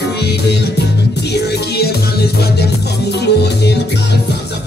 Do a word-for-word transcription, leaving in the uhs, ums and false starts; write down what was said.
Reading. Tear game man is what them come clothing. All forms of